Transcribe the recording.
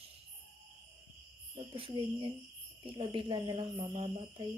Tapos ganyan, bigla-bigla na lang mamamatay.